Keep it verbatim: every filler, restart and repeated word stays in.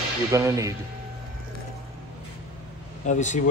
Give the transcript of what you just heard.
You're gonna need. Obviously,